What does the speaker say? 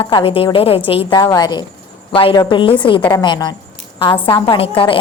കവിതയുടെ രചയിതാവാര്? വൈലോപ്പിള്ളി ശ്രീധരമേനോൻ. ആസാം പണിക്കർ.